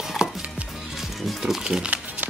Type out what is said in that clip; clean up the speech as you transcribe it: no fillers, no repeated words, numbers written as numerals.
Инструкция.